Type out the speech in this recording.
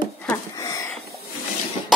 हाँ।